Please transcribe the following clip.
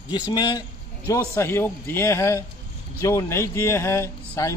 जिसमें जो सहयोग दिए हैं, जो नहीं दिए हैं, साई।